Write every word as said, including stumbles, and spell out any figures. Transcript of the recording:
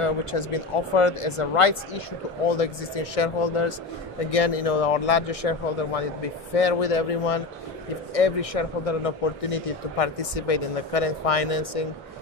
Which has been offered as a rights issue to all the existing shareholders. Again, you know, our largest shareholder wanted to be fair with everyone, give every shareholder an opportunity to participate in the current financing.